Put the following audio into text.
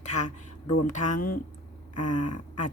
คะรวมทั้ง อาจ